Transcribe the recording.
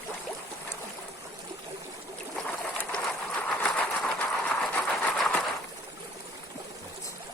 Evet.